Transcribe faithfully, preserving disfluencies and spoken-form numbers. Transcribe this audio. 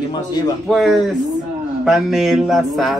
¿Qué más lleva? Pues panela, sal.